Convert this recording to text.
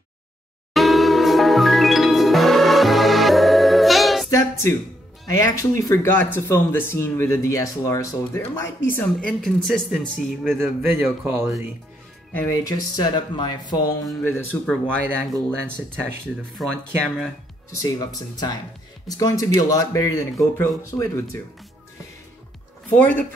Step 2. I actually forgot to film the scene with the DSLR, so there might be some inconsistency with the video quality. Anyway, just set up my phone with a super wide angle lens attached to the front camera to save up some time. It's going to be a lot better than a GoPro, so it would do. For the